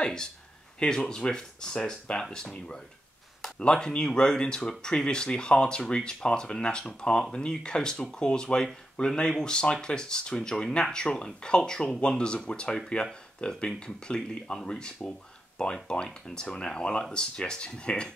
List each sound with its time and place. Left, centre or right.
0.0 s speech: centre